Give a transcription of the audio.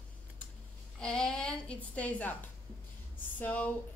And it stays up. So.